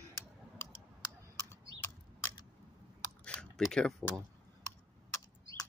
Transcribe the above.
Be careful.